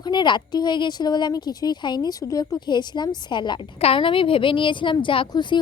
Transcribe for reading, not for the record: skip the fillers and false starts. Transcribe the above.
ওখানে রাত্রি হয়ে গিয়েছিলো বলে আমি কিছুই খাইনি, শুধু একটু খেয়েছিলাম স্যালাড। কারণ আমি ভেবে নিয়েছিলাম যা খুশি।